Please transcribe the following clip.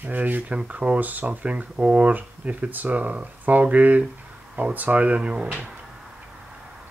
You can cause something, or if it's foggy outside and you